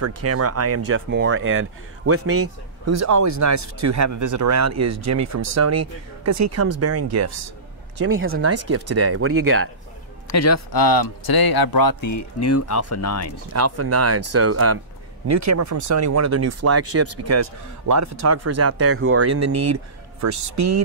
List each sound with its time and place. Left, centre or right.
0.0 s speech: right
10.2 s speech: left
13.5 s speech: right